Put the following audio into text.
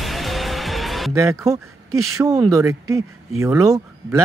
দেখো কি সুন্দর একটি ইয়েলো।